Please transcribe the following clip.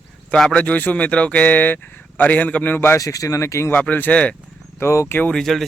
તો આપણે જોઈશું મિત્રો કે અરિહંત કંપનીનું બાયો 16 અને કિંગ વાપરેલ છે તો કેવું રિઝલ્ટ.